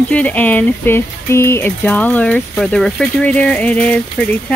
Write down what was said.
$150 for the refrigerator. It is pretty